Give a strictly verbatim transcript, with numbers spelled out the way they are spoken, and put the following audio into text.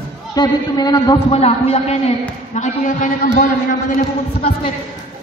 Kevin tumira ng dos, wala. Kuya Kenneth. Na kay Kuya Kenneth ang bola. Minamadali pumunta sa basket.